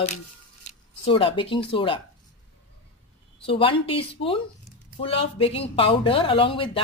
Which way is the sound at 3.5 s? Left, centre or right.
Centre.